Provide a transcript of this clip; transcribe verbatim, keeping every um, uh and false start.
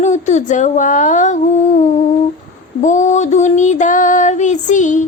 तुझ वाहू, बोधुनी दाविसी.